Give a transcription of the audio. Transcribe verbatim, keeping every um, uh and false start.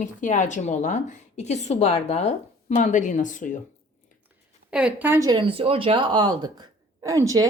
İhtiyacım olan iki su bardağı mandalina suyu. Evet, tenceremizi ocağa aldık. Önce